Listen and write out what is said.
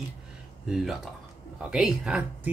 Lotto. Okay, ha?